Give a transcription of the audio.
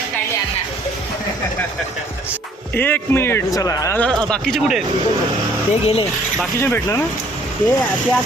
एक मिनिट, चला. बाकीचे कुठे आहेत? ते गेले. बाकीचे भेटलं ना? ते.